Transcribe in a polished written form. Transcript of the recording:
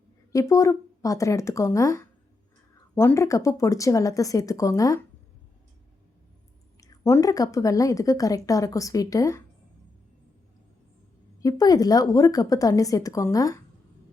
இப்போ ஒரு பாத்திரம் எடுத்துக்கோங்க. 1.5 கப்பு பொடிச்ச வெல்லத்தை சேர்த்துக்கோங்க. 1.5 கப்பு வெல்லம் இதுக்கு கரெக்டாக இருக்கும் ஸ்வீட்டு. இப்போ இதில் 1 கப்பு தண்ணி சேர்த்துக்கோங்க.